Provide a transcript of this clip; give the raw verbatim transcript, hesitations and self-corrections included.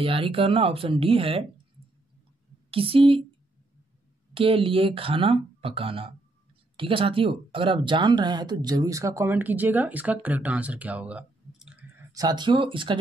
तैयारी करना। Option D है किसी के लिए खाना पकाना। ठीक है साथियों, अगर आप जान रहे हैं तो जरूर इसका कमेंट कीजिएगा, इसका करेक्ट आंसर क्या होगा। साथियों इसका।